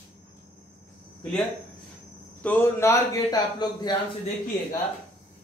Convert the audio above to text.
Clear? तो nor gate आप लोग ध्यान से देखिएगा।